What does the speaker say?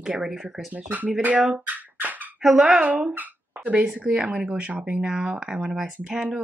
Get ready for Christmas with me video. Hello! So basically, I'm gonna go shopping now. I wanna buy some candles.